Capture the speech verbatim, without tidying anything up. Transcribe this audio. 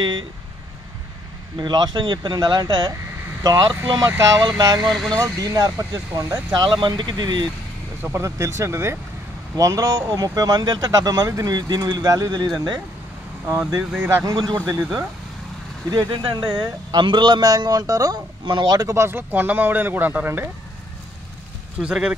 మీకు last time చెప్పానండి, ఎలా అంటే డార్క్లో మాకు కావాలి మ్యాంగో అనుకునే వాళ్ళు దీన్ని ఏర్పాటు చేసుకోండి. చాలా మందికి ఇది సూపర్ తెలుసు అండి. ఇది వందలో ముప్పై మంది వెళ్తే డెబ్బై మంది దీని దీని వాల్యూ తెలియదండి. దీని ఈ రకం గురించి కూడా తెలియదు. ఇది ఏంటంటే అండి అంబ్రిల్లా మ్యాంగో అంటారు, మన వాడుక భాషలో కొండ మామిడి అని కూడా అంటారండి. చూసారు కదా.